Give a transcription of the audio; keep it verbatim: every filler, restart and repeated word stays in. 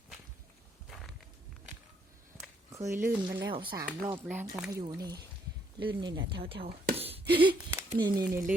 เคยลื่นมาแล้วสามรอบแล้วแต่มาอยู่นี่ ลื่นนี่แหละแถวแถว นี่นี่นี่ลื่น.